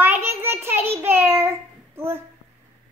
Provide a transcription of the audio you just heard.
Why did the teddy bear?